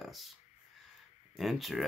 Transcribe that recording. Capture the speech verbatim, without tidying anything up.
S. Interesting.